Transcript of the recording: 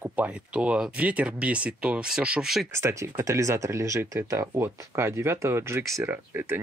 Купает, то ветер бесит, то все шуршит. Кстати, катализатор лежит, это от К9 Джиксера. Это